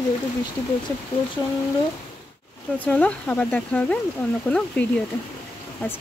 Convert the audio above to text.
যেহেতু বৃষ্টি পড়ছে প্রচণ্ড। তো চলো আবার দেখা হবে অন্য কোনো ভিডিওতে। আজকে।